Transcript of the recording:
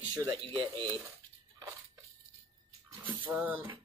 Make sure that you get a firm